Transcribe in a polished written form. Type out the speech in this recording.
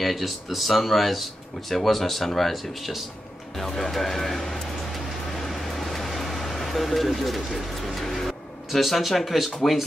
Yeah, just the sunrise, which there was no sunrise, it was just... So Sunshine Coast, Queensland.